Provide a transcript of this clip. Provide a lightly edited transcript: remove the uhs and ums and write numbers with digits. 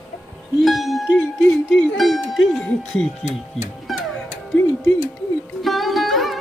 কি কি কি কি কি কি কি কি।